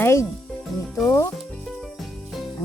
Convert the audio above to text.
Nito.